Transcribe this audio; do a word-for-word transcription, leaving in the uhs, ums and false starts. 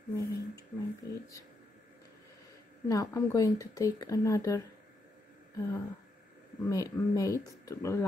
Arrange my beads. Now I'm going to take another uh, mate to